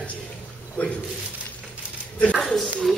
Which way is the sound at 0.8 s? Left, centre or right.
Left.